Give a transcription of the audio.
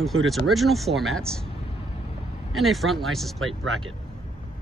Include its original floor mats and a front license plate bracket.